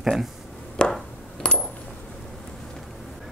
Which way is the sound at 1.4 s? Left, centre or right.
Centre.